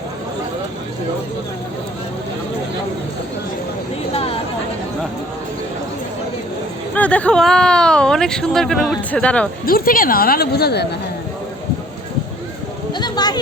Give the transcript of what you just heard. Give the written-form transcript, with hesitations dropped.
দেখো, ওয়াও, অনেক সুন্দর করে উঠছে। দাঁড়াও, দূর থেকে না, নাহলে বোঝা যায় না। হ্যাঁ।